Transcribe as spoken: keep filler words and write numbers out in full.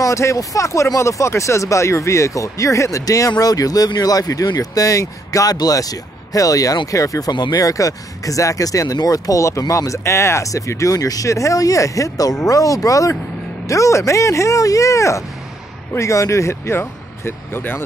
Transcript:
On the table. Fuck what a motherfucker says about your vehicle. You're hitting the damn road. You're living your life. You're doing your thing. God bless you. Hell yeah. I don't care if you're from America, Kazakhstan, the North Pole, up in mama's ass. If you're doing your shit, hell yeah. Hit the road, brother. Do it, man. Hell yeah. What are you gonna do? Hit, you know, hit, go down the